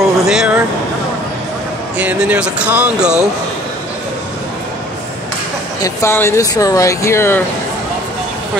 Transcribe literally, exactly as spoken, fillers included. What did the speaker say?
Over there, and then there's a Congo. And finally this row right here.